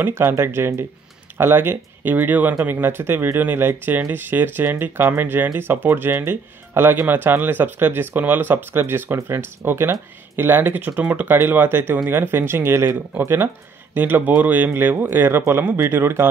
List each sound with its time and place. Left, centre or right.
0.0 s speech: right